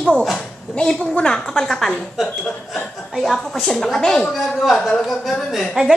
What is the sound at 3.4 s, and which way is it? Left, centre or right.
A woman's voice, centre.